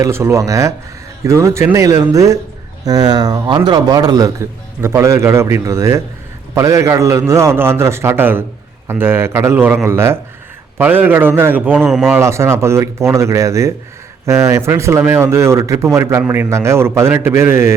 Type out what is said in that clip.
சொல்லுவாங்க. இது வந்து சென்னையிலேருந்து ஆந்திரா பார்டரில் இருக்குது இந்த பழவேற்காடு அப்படின்றது. பழவேற்காடுலேருந்து தான் வந்து ஆந்திரா ஸ்டார்ட் ஆகுது அந்த கடல் ஓரங்களில். பழவேற்காடு வந்து எனக்கு போகணும்னு ரொம்ப நாள் ஆசை. நான் அப்போ இது வரைக்கும் போனது கிடையாது. என் ஃப்ரெண்ட்ஸ் எல்லாமே வந்து ஒரு ட்ரிப்பு மாதிரி பிளான் பண்ணியிருந்தாங்க. ஒரு 18 பேர்.